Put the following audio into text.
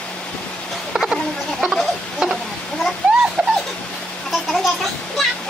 अच्छा, इसका क्या है इसका?